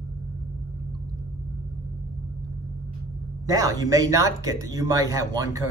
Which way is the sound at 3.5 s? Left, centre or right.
Centre.